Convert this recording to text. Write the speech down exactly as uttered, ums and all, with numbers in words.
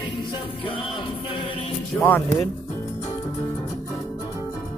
Come on, dude.